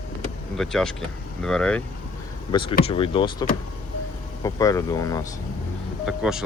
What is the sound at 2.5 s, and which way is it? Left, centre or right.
Speech, centre.